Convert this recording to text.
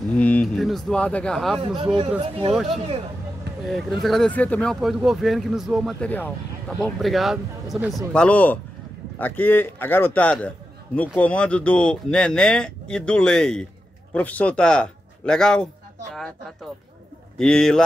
Que tem nos doado a garrafa, nos doou o transporte. Queremos agradecer também o apoio do governo que nos doou o material. Tá bom? Obrigado. Deus abençoe. Falou! Aqui a garotada, no comando do Neném e do Lei. Professor, tá legal? Tá top. E lá.